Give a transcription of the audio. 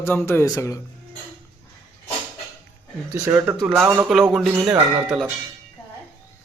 जमतंय हे सगळं. ते शर्ट तू लाव नको लावू गुंडी, मी नाही घालणार त्याला. काय?